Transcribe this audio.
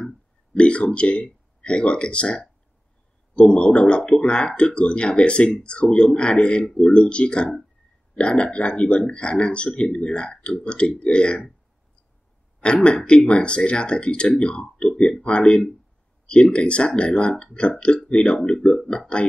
Bị khống chế, hãy gọi cảnh sát. Cùng mẫu đầu lọc thuốc lá trước cửa nhà vệ sinh không giống ADN của Lưu Chí Cần đã đặt ra nghi vấn khả năng xuất hiện người lạ trong quá trình gây án. Án mạng kinh hoàng xảy ra tại thị trấn nhỏ thuộc huyện Hoa Liên, khiến cảnh sát Đài Loan lập tức huy động lực lượng bắt tay.